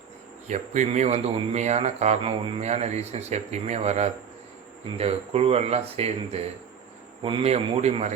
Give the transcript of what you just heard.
எப்பயுமே வந்து உண்மையான காரணம், உண்மையான ரீசன்ஸ் எப்பயுமே வராது. இந்த குழுவெல்லாம் சேர்ந்து உண்மையை மூடி.